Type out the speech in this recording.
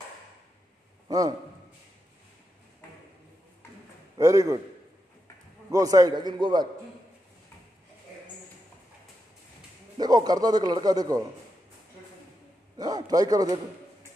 हाँ, very good. Go side again, go back. देखो करता, देखो लड़का देखो, हाँ ट्राई करो देखो।